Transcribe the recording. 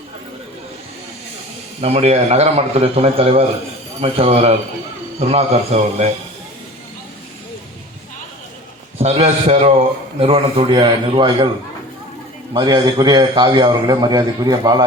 நம்முடைய நகர மன்றத்துடைய துணைத் தலைவர் சகோதரர் திருநாவுக்கரசு அவர்களே, சர்வேஸ் பேரோ நிறுவனத்துடைய நிர்வாகிகள் மரியாதைக்குரிய காவியா அவர்களே, மரியாதைக்குரிய பாலா.